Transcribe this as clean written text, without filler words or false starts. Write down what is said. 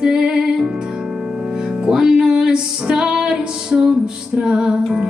Quando le storie sono strane.